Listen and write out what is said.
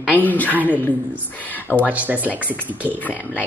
I ain't trying to lose a watch that's like 60K, fam.